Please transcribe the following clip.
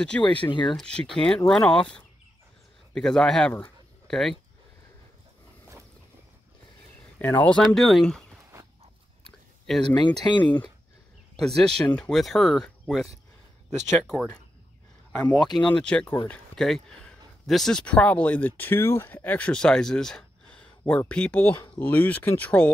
Situation here, she can't run off because I have her, okay? And all I'm doing is maintaining position with her with this checkcord. I'm walking on the checkcord, okay? This is probably the two exercises where people lose control.